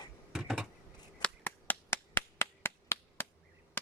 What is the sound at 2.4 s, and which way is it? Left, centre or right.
Chop, left.